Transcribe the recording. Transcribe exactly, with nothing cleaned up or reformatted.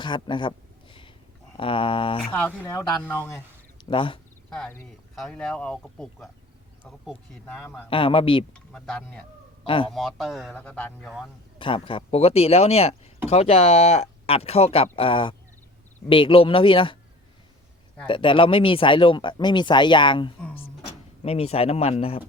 คลัตช์นะครับ อ่า คราวที่แล้วดันเอาไง นะ ใช่พี่คราวที่แล้วเอากระปุกอะเอากระปุกฉีดน้ำมา อ่ามาบีบ มาดันเนี่ยต่อ อ่ะ มอเตอร์แล้วก็ดันย้อน ครับครับปกติแล้วเนี่ยเขาจะอัดเข้ากับอ่าเบรกลมนะพี่นะ ใช่ แต่แต่เราไม่มีสายลมไม่มีสายยาง อืม ไม่มีสายน้ำมันนะครับ